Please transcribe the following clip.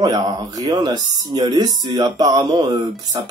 Il n'y a rien à signaler, c'est apparemment, ça